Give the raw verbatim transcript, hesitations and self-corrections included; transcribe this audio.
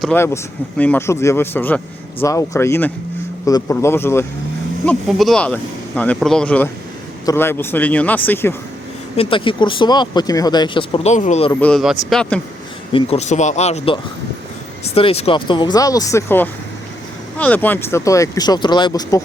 Тролейбусний маршрут з'явився вже за України, коли продовжили, ну, побудували, а не продовжили тролейбусну лінію на Сихів. Він так і курсував, потім його деякий час продовжували, робили двадцять п'ятим. Він курсував аж до Стрийського автовокзалу з Сихова. Але потім після того, як пішов тролейбус по